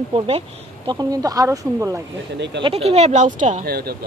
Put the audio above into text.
পরবে তখন কিন্তু আরো সুন্দর লাগবে। এটা কি ভাইয়া ব্লাউজটা? হ্যাঁ, ওটা।